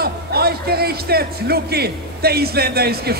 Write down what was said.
Euch gerichtet, Luki, der Isländer ist gefahren.